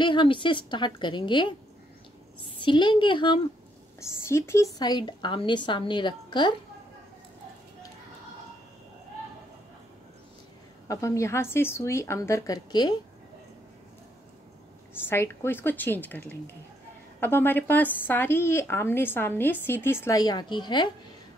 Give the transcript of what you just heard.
हम इसे स्टार्ट करेंगे। सिलेंगे हम सीधी साइड आमने सामने रखकर। अब हम यहाँ से सुई अंदर करके साइड को इसको चेंज कर लेंगे। अब हमारे पास सारी ये आमने सामने सीधी सिलाई आ गई है।